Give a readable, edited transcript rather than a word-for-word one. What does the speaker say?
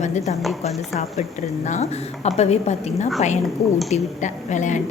வந்து தம்பி உட்காந்து சாப்பிட்டு இருந்தான். அப்போவே பார்த்திங்கன்னா பையனுக்கு ஊட்டி விட்டேன். விளையாண்டு.